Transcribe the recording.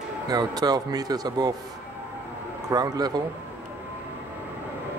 Now 12 meters above ground level.